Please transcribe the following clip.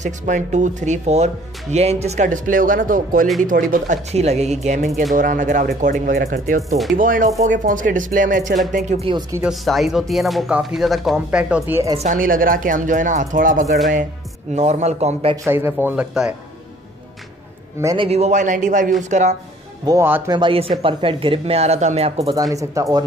6.234 ये इंचेस का डिस्प्ले होगा ना तो क्वालिटी थोड़ी बहुत अच्छी लगेगी गेमिंग के दौरान अगर आप रिकॉर्डिंग वगैरह करते हो तो। वीवो एंड ओप्पो के फ़ोन्स के डिस्प्ले हमें अच्छे लगते हैं क्योंकि उसकी जो साइज़ होती है ना वो काफ़ी ज़्यादा कॉम्पैक्ट होती है। ऐसा नहीं लग रहा कि हम जो है ना हथौड़ा पकड़ रहे हैं, normal compact size में फ़ोन लगता है। मैंने वीवो Y95 use करा, वो हाथ में भाई ऐसे परफेक्ट ग्रिप में आ रहा था, मैं आपको बता नहीं सकता। और